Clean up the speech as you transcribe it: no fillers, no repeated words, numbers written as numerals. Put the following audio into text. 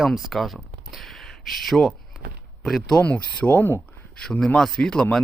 Я вам скажу, що при тому всьому, що нема світла, в мене.